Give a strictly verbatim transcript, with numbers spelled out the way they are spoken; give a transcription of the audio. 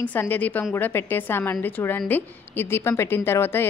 సంధ్య దీపం కూడా పెట్టేశామండి. చూడండి, ఈ దీపం పెట్టిన తర్వాత.